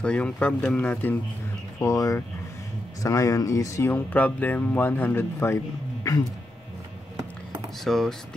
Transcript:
So, yung problem natin for sa ngayon is yung problem 105. So,